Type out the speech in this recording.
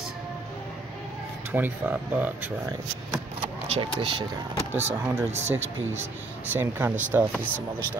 25 bucks, right? Check this shit out. This 106 piece, same kind of stuff. There's some other stuff.